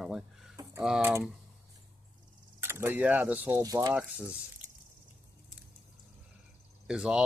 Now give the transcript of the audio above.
But yeah, this whole box is all